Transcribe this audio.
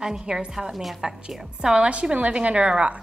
And here's how it may affect you. So unless you've been living under a rock,